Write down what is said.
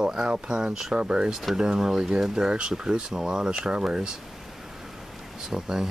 Alpine strawberries, they're doing really good. They're actually producing a lot of strawberries. This whole thing.